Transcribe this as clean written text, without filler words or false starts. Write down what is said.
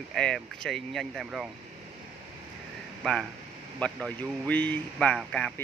អែមខ្ចីញញតែម្ដងបាទបិទដោយ UV បាទការពារ។